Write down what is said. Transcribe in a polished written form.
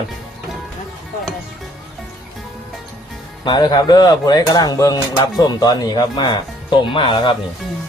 มาเลยครับเด้อผู้ใดกำลังเบิงรับส้มตอนนี้ครับมาต้มมาแล้วครับนี่